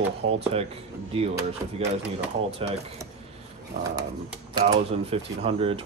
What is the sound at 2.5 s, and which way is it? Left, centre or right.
Speech, centre.